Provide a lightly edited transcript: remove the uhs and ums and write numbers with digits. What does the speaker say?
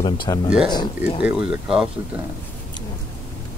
Than 10 minutes. Yeah, it was a costly time. Yeah.